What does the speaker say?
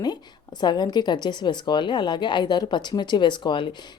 సగానికి కట్ చేసి వేసుకోవాలి. అలాగే 5-6 పచ్చిమిర్చి వేసుకోవాలి.